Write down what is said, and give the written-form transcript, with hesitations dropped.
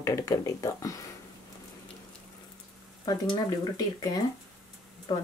எடுக்க வேண்டியதுதான். பார்த்திங்கன்னா அப்படி உருட்டியிருக்கேன். இப்போ.